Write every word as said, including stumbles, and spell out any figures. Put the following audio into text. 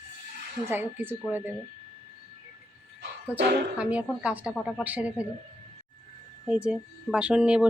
যাই হোক কিছু করে দেবে। তো চলো আমি এখন কাজটা ফটাফট সেরে ফেলি। এই যে বাসন নিয়ে।